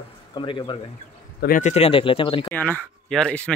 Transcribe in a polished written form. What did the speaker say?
कमरे के ऊपर गए। तो अभी ना तितलियाँ देख लेते हैं, पता नहीं क्या ना यार इसमें।